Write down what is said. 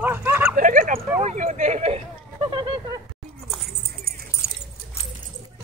They're gonna pull you, David.